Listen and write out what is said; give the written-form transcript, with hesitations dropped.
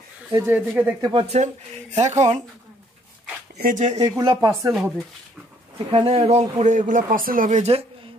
এই যে এদিকে দেখতে পাচ্ছেন, এখন এই যে এগুলা পার্সেল হবে এখানে রংপুরে, এগুলা পার্সেল হবে। এই যে।